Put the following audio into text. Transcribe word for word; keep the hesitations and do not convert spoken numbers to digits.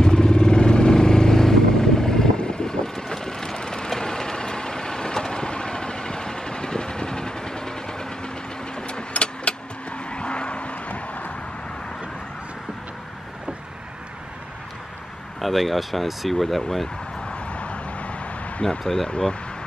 I think I was trying to see where that went. Not play that well.